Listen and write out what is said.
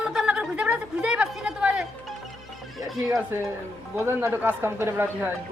তন্ন করে খুঁজে বেড়াচ্ছি, খুঁজেই পাচ্ছি না তোমার। ঠিক আছে, বোঝেন না, একটু কাজ কাম করে বেড়াতে হয়।